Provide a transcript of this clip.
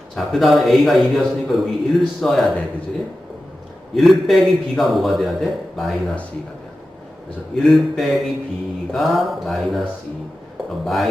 자, 그 다음에 a가 1이었으니까 여기 1 써야 돼. 그지? 1 빼기 b가 뭐가 돼야 돼? 마이너스 2가 돼야 돼. 그래서 1 빼기 b가 마이너스 2. 그럼.